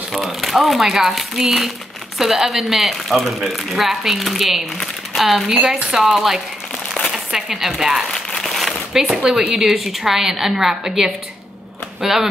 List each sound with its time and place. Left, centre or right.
0.1 s a woman's voice: centre
8.4 s a sound: centre
9.0 s a woman's voice: centre